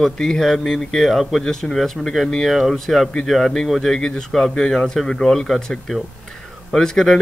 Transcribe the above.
होती है, मीन के आपको जस्ट इन्वेस्टमेंट करनी है और उससे आपकी जो अर्निंग हो जाएगी, जिसको आप जो यहाँ से विड्रॉल कर सकते हो। और इसके रनिंग।